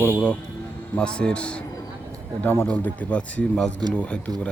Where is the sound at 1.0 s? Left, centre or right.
Centre.